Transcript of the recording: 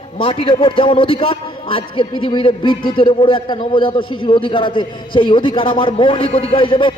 মাটির ওপর যেমন অধিকার, আজকের পৃথিবীতে বিদ্যুতের ওপরও একটা নবজাত শিশুর অধিকার আছে। সেই অধিকার আমার মৌলিক অধিকার হিসেবে।